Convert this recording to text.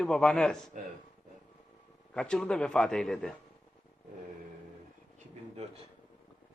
Babanız. Evet. Kaç yılında vefat eyledi? 2004.